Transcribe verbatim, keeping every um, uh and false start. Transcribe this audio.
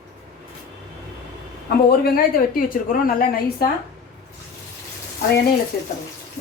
நம்ம ஒரு வெங்காயத்தை வெட்டி வச்சுருக்கிறோம் நல்லா நைஸாக. அதை எண்ணெயில் சேர்த்துடலாம்.